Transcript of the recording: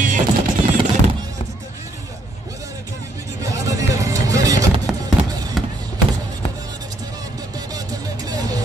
تقريب الرمايات التدريبية، وذلك بالبدء بعملية فريق القتال البري. نشاهد الآن اقتراب دبابات الليكلير.